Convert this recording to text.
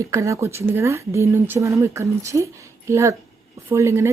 ఇక్కడ దాకా వచ్చింది కదా, దీని నుంచి మనం ఇక్కడ నుంచి ఇలా ఫోల్డింగ్ అనేది.